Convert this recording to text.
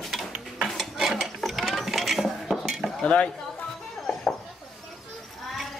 Ra đây.